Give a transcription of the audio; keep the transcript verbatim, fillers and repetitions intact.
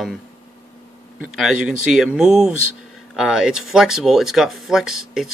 Um, as you can see, it moves. Uh, it's flexible. It's got flex. It's